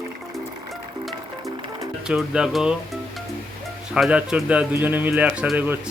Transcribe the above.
চোট দেখো, সাজার চোট দেখো, দুজনে মিলে একসাথে করছে।